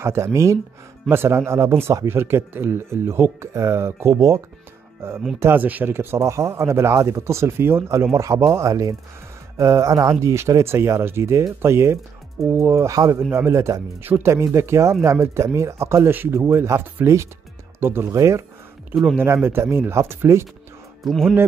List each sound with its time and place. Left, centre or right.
0.0 s speech: right
1.0 s speech: right
5.4 s speech: right
13.3 s speech: right
21.0 s speech: centre